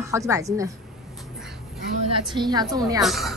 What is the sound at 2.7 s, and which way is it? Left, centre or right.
Speech, centre.